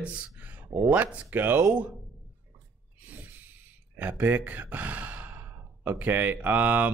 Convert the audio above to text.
Let's go. Epic. Okay.